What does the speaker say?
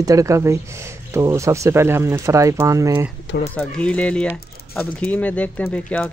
तड़का भाई। तो सबसे पहले हमने फ्राई पान में थोड़ा सा घी ले लिया है। अब घी में देखते हैं भाई क्या।